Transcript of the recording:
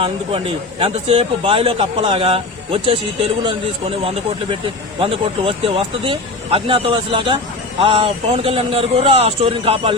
అందుకోండి. ఎంతసేపు బావిలో కప్పలాగా వచ్చేసి తెలుగులో తీసుకొని 100 కోట్లు పెట్టి 100 కోట్లు వస్తే వస్తుంది. అజ్ఞాతవాసిలాగా ఆ పవన్ కళ్యాణ్ గారు కూడా ఆ స్టోరీని కాపాడలేరు.